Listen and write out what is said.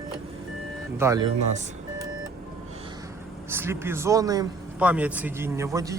Далі в нас сліпі зони, пам'ять сидіння водія.